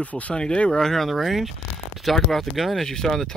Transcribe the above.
Beautiful sunny day. We're out here on the range to talk about the gun. As you saw in the